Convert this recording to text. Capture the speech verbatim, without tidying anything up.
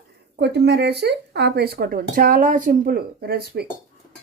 కొత్తిమీర వేసి ఆపేసుకోవటం. చాలా సింపుల్ రెసిపీ.